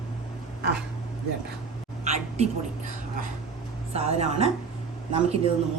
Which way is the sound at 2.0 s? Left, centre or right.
Right.